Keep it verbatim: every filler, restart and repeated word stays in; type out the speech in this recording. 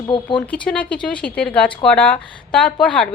বপন, কিছু না কিছু শীতের গাছ করা, তারপর হারভেস্ট।